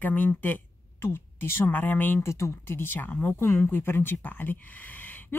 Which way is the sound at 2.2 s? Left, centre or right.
Left.